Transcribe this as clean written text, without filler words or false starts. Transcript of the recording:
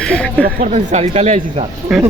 করতেছি sir, Italy আইছি sir.